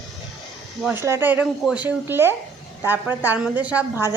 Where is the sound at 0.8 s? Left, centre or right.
Centre.